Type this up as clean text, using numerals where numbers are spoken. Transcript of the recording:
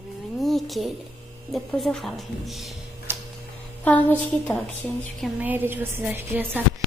Meu nick, depois eu falo, gente. Fala meu TikTok, gente, porque a maioria de vocês acho que já sabe.